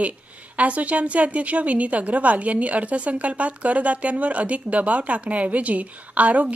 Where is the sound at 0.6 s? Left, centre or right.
Right.